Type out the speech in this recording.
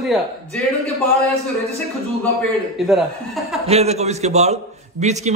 Jadon के बाल ऐसे हो रहे जैसे खजूर का पेड़। इधर आ, ये देखो इसके बाल बीच की।